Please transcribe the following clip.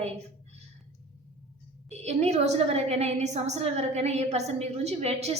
Life. ఎన్ని రోజుల వరకైనా, ఎన్ని సంవత్సరాల వరకైనా ఏ పర్సన్ మీ గురించి వెయిట్ చేస్తారు.